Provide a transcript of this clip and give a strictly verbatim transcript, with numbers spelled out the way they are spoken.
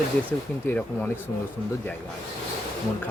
দেশেও কিন্তু এরকম অনেক সুন্দর সুন্দর জায়গা আছে। মন।